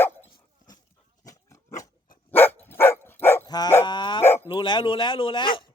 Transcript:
ครับ รู้แล้วรู้แล้วรู้แล้ว